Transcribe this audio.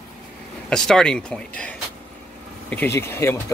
A starting point, because you